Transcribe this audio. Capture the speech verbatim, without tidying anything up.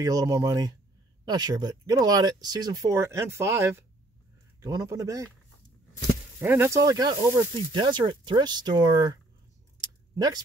Get a little more money. Not sure, but gonna lot it. Season four and five going up on the bay. All right, that's all I got over at the Deseret Thrift Store. Next.